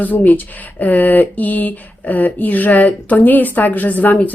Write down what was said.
Zrozumieć i że to nie jest tak, że z wami